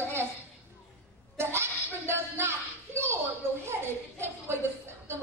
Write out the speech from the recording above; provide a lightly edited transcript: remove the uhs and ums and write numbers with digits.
Aspirin. The aspirin does not cure your headache. It takes away the symptom.